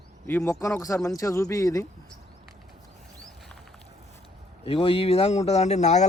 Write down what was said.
ఈ మొక్కను ఒకసారి మంచిగా చూపి. ఇది ఇగో ఈ విధంగా ఉంటుందండి. నాగల.